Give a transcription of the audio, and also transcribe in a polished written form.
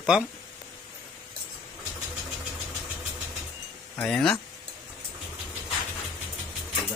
Pump. Ayan na.